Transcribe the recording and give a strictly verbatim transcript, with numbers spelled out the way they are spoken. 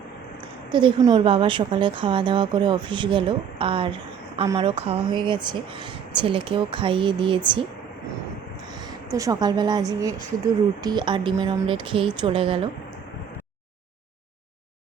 তো দেখুন, ওর বাবা সকালে খাওয়া দাওয়া করে অফিস গেল, আর আমারও খাওয়া হয়ে গেছে, ছেলেকেও খাইয়ে দিয়েছি। তো সকালবেলা আজকে শুধু রুটি আর ডিমের অমলেট খেয়েই চলে গেল।